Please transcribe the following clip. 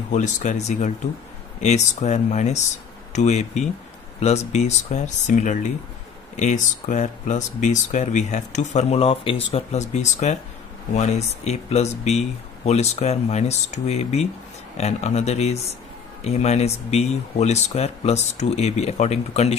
Whole square is equal to a square minus 2ab plus b square. Similarly, a square plus b square, we have two formula of a square plus b square. One is a plus b whole square minus 2ab and another is a minus b whole square plus 2ab. According to condition.